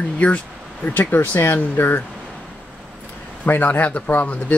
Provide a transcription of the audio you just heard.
Your particular sander may not have the problem. The